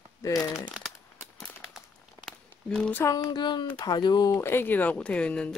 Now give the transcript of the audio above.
네. 유산균 발효액이라고 되어 있는데.